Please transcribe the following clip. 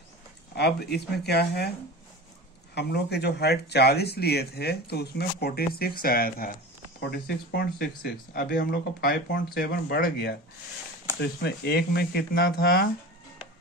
अब इसमें क्या है, हम लोग के जो हाइट 40 लिए थे तो उसमें 46 आया था, 46.66। अभी हम लोग का 5.7 बढ़ गया, तो इसमें एक में कितना था?